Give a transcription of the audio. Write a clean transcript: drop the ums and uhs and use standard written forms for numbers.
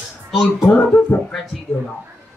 Tôi cố thuyết phục các anh chị điều đó.